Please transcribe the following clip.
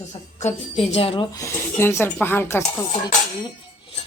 ಸಖತ್ ಬೇಜಾರು. ನಾನು ಸ್ವಲ್ಪ ಹಾಲು ಕಸ್ಕೊಂಡು ಕುಡಿತೀನಿ.